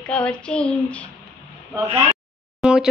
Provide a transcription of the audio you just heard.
Cover change.